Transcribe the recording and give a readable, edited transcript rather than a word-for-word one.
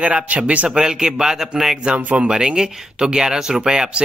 अगर आप 26 अप्रैल के बाद अपना एग्जाम फॉर्म भरेंगे तो 1100 रुपये आपसे।